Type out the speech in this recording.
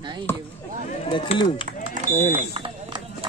ଦେଖିଲୁ, ହେଇଗଲା।